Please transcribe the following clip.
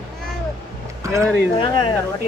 வேறு.